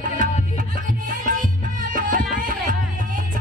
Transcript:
अंग्रेजी।